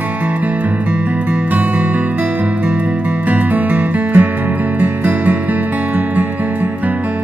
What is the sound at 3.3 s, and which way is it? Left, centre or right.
Music, right.